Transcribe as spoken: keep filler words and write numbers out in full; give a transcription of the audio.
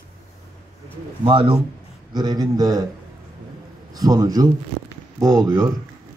Malum grevin de sonucu bu oluyor.